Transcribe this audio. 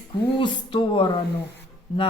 Сторону. На